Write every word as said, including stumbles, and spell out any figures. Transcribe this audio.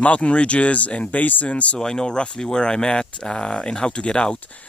Mountain ridges and basins, so I know roughly where I'm at uh, and how to get out.